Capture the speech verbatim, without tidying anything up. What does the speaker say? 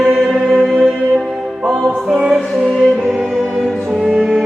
없애시는.